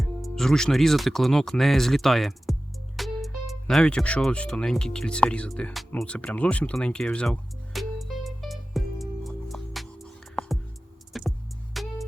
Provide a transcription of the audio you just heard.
Зручно різати, клинок не злітає. Навіть якщо ось тоненькі кільця різати. Ну, це прям зовсім тоненьке я взяв.